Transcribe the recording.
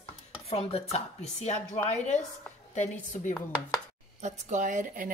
From the top. You see how dry it is? That needs to be removed. Let's go ahead and